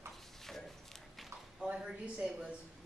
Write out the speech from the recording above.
Okay. All I heard you say was